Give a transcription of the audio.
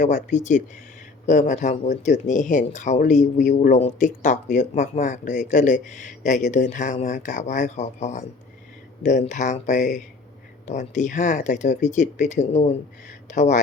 จังหวัดพิจิตรเพื่อมาทำบุญจุดนี้เห็นเขารีวิวลง TikTok เยอะมากๆเลย ก็เลยอยากจะเดินทางมากราบไหว้ขอพร เดินทางไป ตอนตี 5จากจังหวัดพิจิตรไปถึงนู่นถวาย